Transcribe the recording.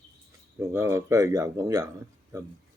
ตรงก็แค่อย่างสองอย่างนะทำ